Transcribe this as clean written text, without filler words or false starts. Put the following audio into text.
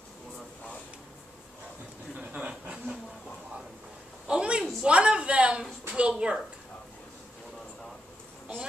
One on top. Only one of them will work. One on top. Only